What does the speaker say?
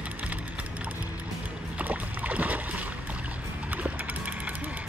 (no speech)